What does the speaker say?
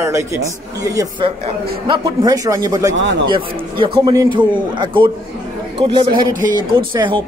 Like it's you've not putting pressure on you, but like you're coming into a good level-headed team, good setup.